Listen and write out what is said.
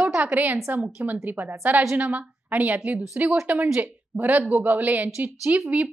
ठाकरे यांचा मुख्यमंत्री पदाचा राजीनामा. आणि यातली दुसरी गोष्ट म्हणजे भरत गोगावले यांची चीफ व्हीप.